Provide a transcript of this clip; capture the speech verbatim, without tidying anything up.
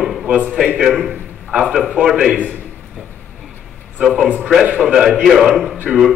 Was taken after four days. So from scratch, from the idea on to.